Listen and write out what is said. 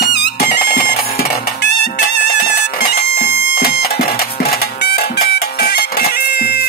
(no speech)